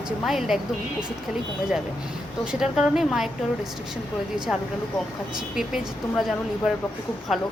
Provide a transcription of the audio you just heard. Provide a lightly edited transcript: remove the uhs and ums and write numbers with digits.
Mild একদমই, ওষুধ খেলেই কমে যাবে। তো সেটার কারণে মা একটু আরও রেস্ট্রিকশন করে দিয়েছে, আলু টালু কম খাচ্ছি। পেঁপে তোমরা জানো লিভারের পক্ষে খুব ভালো।